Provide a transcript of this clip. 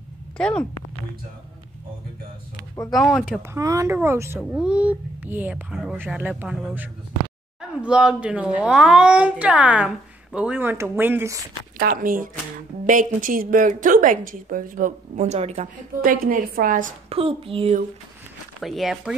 Tell them. Weeds out, all the good guys. So we're going to Ponderosa. Whoop. Yeah, Ponderosa. I love Ponderosa. I haven't vlogged in a long time, but we went to Wendy's. Got me bacon cheeseburger, two bacon cheeseburgers, but one's already gone. Baconator fries. Poop you. But yeah, pretty.